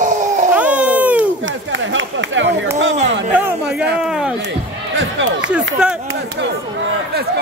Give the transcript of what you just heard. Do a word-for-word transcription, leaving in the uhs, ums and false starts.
Oh! You guys gotta help us out here. Come on now. Oh my gosh! Let's go. She's stuck. Let's go. Let's go.